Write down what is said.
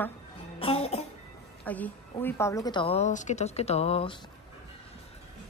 Allí. Uy, Pablo, qué tos, qué tos, qué tos.